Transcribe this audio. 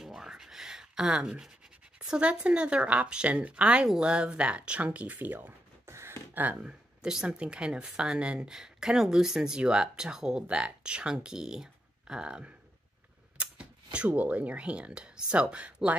More. So that's another option. I love that chunky feel. There's something kind of fun and kind of loosens you up to hold that chunky tool in your hand. So